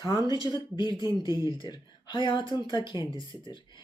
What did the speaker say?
Tanrıcılık bir din değildir, hayatın ta kendisidir.